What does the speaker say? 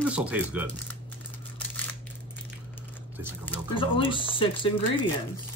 This will taste good. Tastes like a real There's only 6 ingredients.